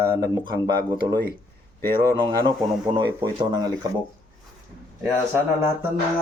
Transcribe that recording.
Nagmukhang bago tuloy. Pero nung ano, punong-puno po ito ng alikabok. Kaya sana lahat ng mga